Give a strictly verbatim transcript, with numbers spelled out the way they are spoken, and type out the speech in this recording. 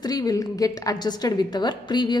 Three will get adjusted with our previous.